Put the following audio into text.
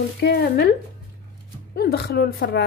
كامل وندخلو الفران.